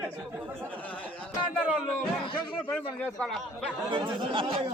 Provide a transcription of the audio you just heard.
అంటారు వాళ్ళు. మనం చేసుకునే పని మనం చేసుకోవాలి.